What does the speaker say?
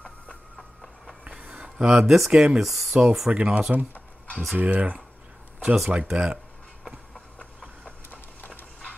This game is so freaking awesome. You see there? Just like that.